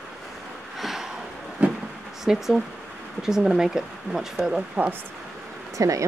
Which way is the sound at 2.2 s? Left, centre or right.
Centre.